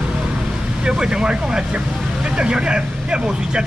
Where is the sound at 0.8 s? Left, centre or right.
Right.